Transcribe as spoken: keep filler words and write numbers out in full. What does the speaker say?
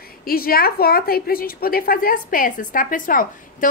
E já volta aí pra gente poder fazer as peças, tá, pessoal? Então,